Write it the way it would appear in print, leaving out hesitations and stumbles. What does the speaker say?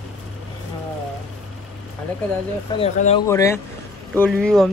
هلکه دا ځای ښه دی، ښه دا وګورئ ټول ویو هم.